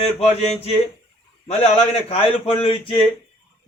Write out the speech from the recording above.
ఏర్పాటు చేయించి మళ్ళీ అలాగనే కాయలు పనులు ఇచ్చి.